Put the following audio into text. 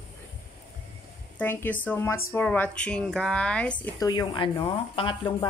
Thank you so much for watching, guys. Ito yung ano, pangatlong